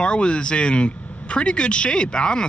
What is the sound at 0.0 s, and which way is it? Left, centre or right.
Speech, left.